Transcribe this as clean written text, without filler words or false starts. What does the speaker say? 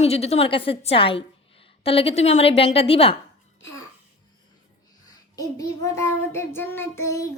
আমি যদি তোমার কাছে চাই তাহলে কি তুমি আমার এই ব্যাংকটা দিবা? হ্যাঁ, এই বিপদ আপদের জন্য তো এই।